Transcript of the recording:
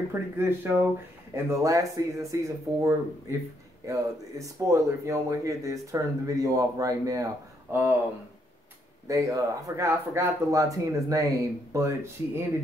Pretty good show. And the last season, season 4, if it's spoiler, if you don't want to hear this, turn the video off right now. I forgot the Latina's name, but she ended